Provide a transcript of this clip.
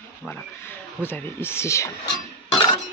Voilà. Vous avez ici.